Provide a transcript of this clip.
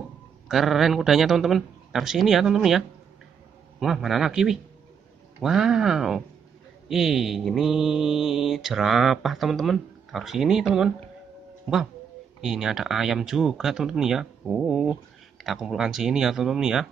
Keren kudanya teman-teman. Taruh sini ya teman-teman ya. Wah, mana lagi wih? Wow, ini jerapah teman-teman. Taruh sini teman-teman. Wow, ini ada ayam juga teman-teman ya. Kita kumpulkan sini ya teman-teman ya.